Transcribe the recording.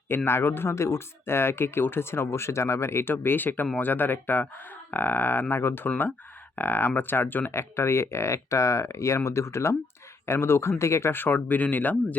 এই নাগরদোলনাতে কে কে উঠেছেন অবশ্যই জানাবেন। এটা বেশ একটা মজাদার একটা নাগরদোলনা। আমরা চারজন একটা ইয়ের মধ্যে উঠলাম। এর মধ্যে ওখান থেকে একটা শর্ট ভিডিও নিলাম।